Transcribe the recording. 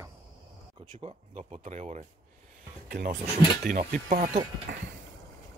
Eccoci qua, dopo 3 ore che il nostro sughettino ha pippato.